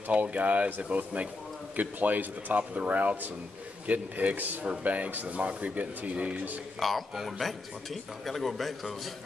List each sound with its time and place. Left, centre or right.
0.1 s speech: right
6.8 s speech: centre